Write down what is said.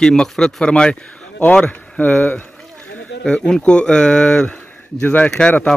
की मग़फ़िरत फ़रमाए और उनको जज़ाय खैर अता।